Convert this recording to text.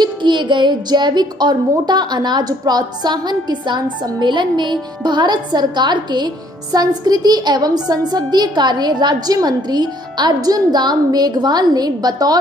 किए गए जैविक और मोटा अनाज प्रोत्साहन किसान सम्मेलन में भारत सरकार के संस्कृति एवं संसदीय कार्य राज्य मंत्री अर्जुन राम मेघवाल ने बतौर।